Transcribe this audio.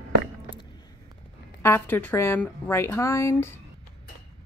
After trim, right hind.